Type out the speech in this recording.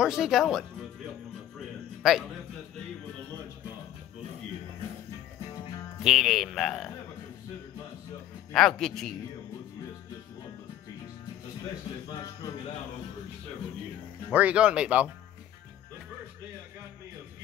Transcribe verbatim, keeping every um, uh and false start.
Where's he going? Hey. Get him. Uh, I'll get you. Especially if I strung it out over several years. Where are you going, Meatball? The first day I got me a